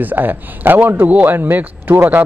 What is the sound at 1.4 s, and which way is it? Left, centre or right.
Speech, right.